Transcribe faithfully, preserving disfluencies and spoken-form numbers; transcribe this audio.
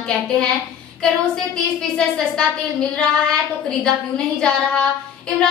कहते हैं कि रूस से तीस फीसद सस्ता तेल मिल रहा है तो खरीदा क्यों नहीं जा रहा। इमरान।